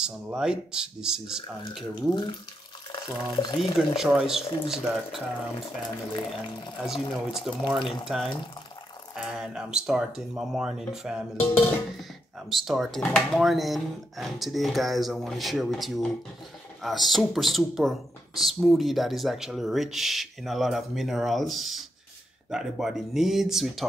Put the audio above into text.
Sunlight. This is Ankeru from veganchoicefoods.com family, and as you know, it's the morning time and I'm starting my morning, family. I'm starting my morning, and today, guys, I want to share with you a super, super smoothie that is actually rich in a lot of minerals that the body needs.